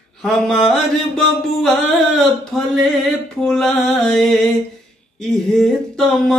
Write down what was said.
हमार बबुआ फले फुलाए इहे।